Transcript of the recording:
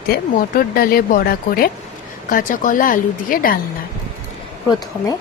মটর ডালের বড়া করে কাঁচা কলা আলু দিয়ে ডালনা। প্রথমে।